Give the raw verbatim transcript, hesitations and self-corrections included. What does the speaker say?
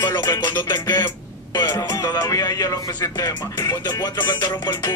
Lo que cuando te quemo, pero todavía hay hielo en mi sistema. Ponte cuatro que te rompo el culo.